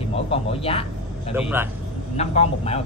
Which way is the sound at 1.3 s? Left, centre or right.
Centre.